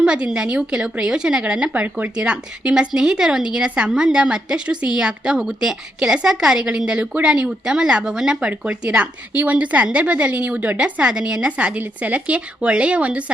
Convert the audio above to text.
ಕುಟುಂಬದಿಂದ ನೀವು ಕೆಲವು ಪ್ರಯೋಜನಗಳನ್ನು ಪಡ್ಕೊಳ್ತೀರಾ. ನಿಮ್ಮ ಸ್ನೇಹಿತರೊಂದಿಗಿನ ಸಂಬಂಧ ಮತ್ತಷ್ಟು ಸಿಹಿಯಾಗ್ತಾ ಹೋಗುತ್ತೆ. ಕೆಲಸ ಕಾರ್ಯಗಳಿಂದಲೂ ಕೂಡ ನೀವು ಉತ್ತಮ ಲಾಭವನ್ನು ಪಡ್ಕೊಳ್ತೀರಾ. ಈ ಒಂದು ಸಂದರ್ಭದಲ್ಲಿ ನೀವು ದೊಡ್ಡ ಸಾಧನೆಯನ್ನು ಸಾಧಿಸಲಿಕ್ಕೆ ಒಳ್ಳೆಯ ಒಂದು.